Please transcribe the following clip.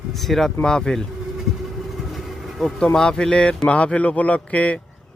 সিরাত মাহফিল। উক্ত মাহফিল উপলক্ষে।